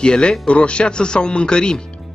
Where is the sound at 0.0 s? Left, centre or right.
Left.